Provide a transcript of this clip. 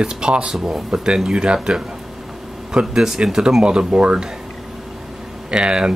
It's possible, but then you'd have to put this into the motherboard and